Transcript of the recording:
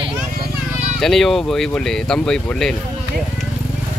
Jâna yo bâi polè, tambâi polè.